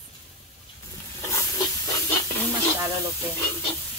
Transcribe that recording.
I masala los pies.